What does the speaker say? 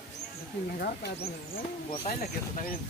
लेकिन लगा का जाना। बताई लगे तो।